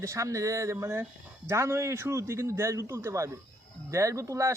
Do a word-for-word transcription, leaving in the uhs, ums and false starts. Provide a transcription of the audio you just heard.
সামনে মানে জানুয়ারি শুরুতে কিন্তু দেড় গোল তুলতে পারবে। দেড় গোল তোলার।